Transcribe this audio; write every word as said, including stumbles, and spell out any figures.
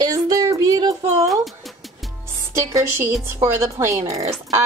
Is their beautiful sticker sheets for the planners.